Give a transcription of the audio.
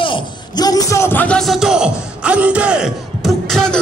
용서받아서도 안 될 북한은.